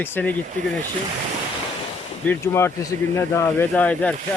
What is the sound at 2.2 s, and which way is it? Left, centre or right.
Speech, centre.